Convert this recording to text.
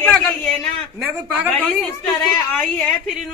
पागल? ये ना मैं कोई पागल थोड़ी सिस्टर है, आई है फिर।